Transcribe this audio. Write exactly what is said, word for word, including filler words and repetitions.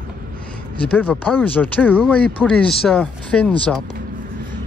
He's a bit of a poser too, the way he put his uh, fins up.